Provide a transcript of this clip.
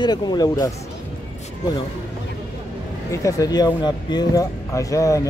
¿Cómo laburás? Bueno, esta sería una piedra hallada en